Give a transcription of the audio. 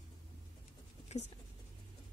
Because